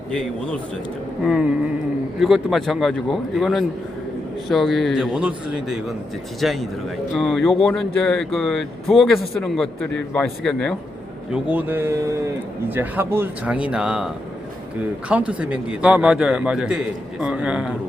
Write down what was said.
예, 이 one hole 수전이죠. 이것도 마찬가지고 이거는 저기 이제 one hole 수전인데 이건 이제 디자인이 들어가 있죠. 요거는 이제 그 부엌에서 쓰는 것들이 많이 쓰겠네요. 요거는 이제 하부장이나 그 카운터 세면기 아, 맞아요, 맞아요. 그때 이제 쓰는 예. 용도로.